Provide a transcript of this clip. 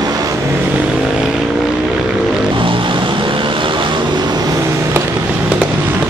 (no speech)